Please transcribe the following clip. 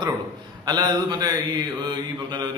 ഉള്ളൂ. അല്ലാതെ ഇത് മറ്റേ ഈ പറഞ്ഞ.